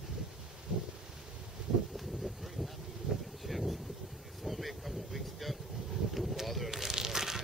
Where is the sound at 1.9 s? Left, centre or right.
Centre.